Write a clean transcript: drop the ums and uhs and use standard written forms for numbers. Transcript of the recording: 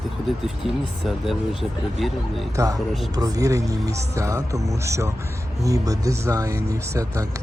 Ходити в ті місця, де ви вже провірені. Так, у провірені місця, тому що ніби дизайн і все так.